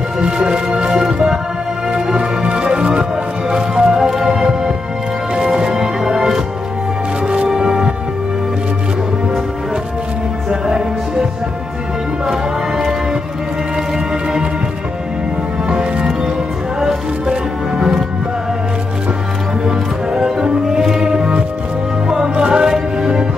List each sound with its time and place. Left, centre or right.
0.2 s music: right
3.4 s music: centre
7.4 s music: centre
10.5 s music: centre
12.3 s music: centre
13.9 s music: centre
15.7 s music: right
17.7 s music: centre
19.6 s music: centre